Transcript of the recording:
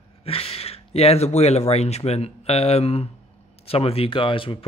Yeah, the wheel arrangement. Some of you guys would